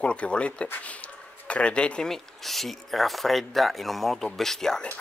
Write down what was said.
Quello che volete, credetemi, si raffredda in un modo bestiale.